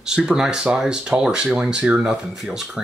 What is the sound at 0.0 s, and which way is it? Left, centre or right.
Speech, centre.